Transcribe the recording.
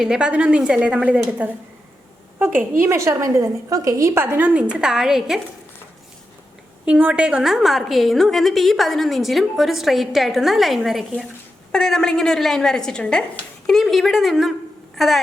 ഇല്ലേ, 11 ഇഞ്ചല്ലേ നമ്മളിതെടുത്തത്. ഓക്കെ, ഈ മെഷർമെൻറ്റ് തന്നെ. ഓക്കെ, ഈ 11 ഇഞ്ച് താഴേക്ക് ഇങ്ങോട്ടേക്കൊന്ന് മാർക്ക് ചെയ്യുന്നു. എന്നിട്ട് ഈ 11 ഇഞ്ചിലും ഒരു സ്ട്രെയിറ്റ് ആയിട്ടൊന്ന് ലൈൻ വരയ്ക്കുക. അപ്പോൾ അതേ നമ്മളിങ്ങനെ ഒരു ലൈൻ വരച്ചിട്ടുണ്ട്. ഇനിയും ഇവിടെ നിന്നും, അതായത്